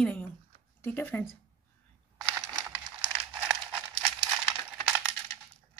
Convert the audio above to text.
नहीं हूँ, ठीक है फ्रेंड्स।